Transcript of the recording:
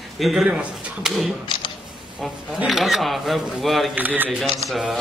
Regardez-moi ça. Oui. On pense enfin pouvoir guider les gens.